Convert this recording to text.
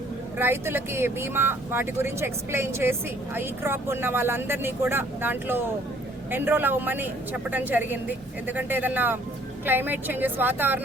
రైతులకి బీమా వాటి గురించి ఎక్స్ప్లెయిన్ చేసి ఈ క్రాప్ ఉన్న వాళ్ళందరినీ కూడా దాంట్లో ఎన్రోల్ అవ్వమని చెప్పడం జరిగింది. ఎందుకంటే ఏదన్నా క్లైమేట్ చేంజెస్, వాతావరణ